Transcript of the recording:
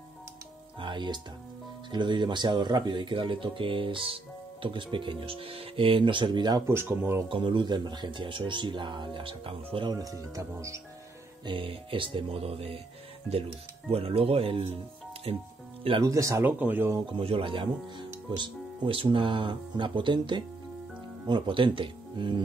Ahí está. Es que le doy demasiado rápido, hay que darle toques pequeños. Nos servirá pues como luz de emergencia. Eso es si la sacamos fuera o necesitamos este modo de luz. Bueno, luego la luz de salón, como yo la llamo, pues es una potente, bueno, potente.